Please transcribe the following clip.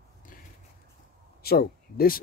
So this